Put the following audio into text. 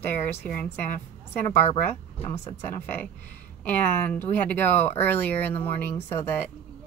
Stairs here in Santa Barbara. I almost said Santa Fe. And we had to go earlier in the morning so that